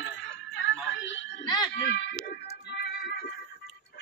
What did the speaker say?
ना।